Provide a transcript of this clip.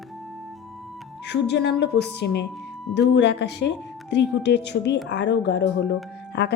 সূর্য নামল পশ্চিমে। দূর আকাশে ত্রিকূটের ছবি আরও গাঢ় হলো।